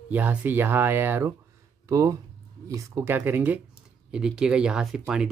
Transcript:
यहाँ से यहाँ आया RO, तो इसको क्या करेंगे, ये देखिएगा यहाँ से पानी।